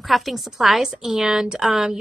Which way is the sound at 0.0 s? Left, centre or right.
Centre.